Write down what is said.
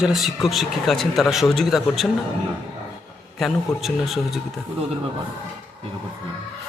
যারা শিক্ষক শিক্ষিকা আছেন তারা সহযোগিতা করছেন না? না। কেন করছেন না সহযোগিতা? ওটা ওদের ব্যাপার, কী ব্যাপার।